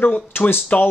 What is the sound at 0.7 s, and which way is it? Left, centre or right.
Speech, left.